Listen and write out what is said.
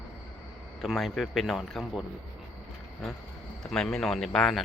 ทำไมไม่ไปนอนข้างบน ฮะทำไมไม่นอนในบ้านอ่ะ?